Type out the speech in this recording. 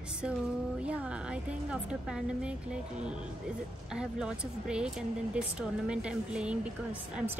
So yeah, I think after pandemic, like I have lots of break, and then this tournament I'm playing because I'm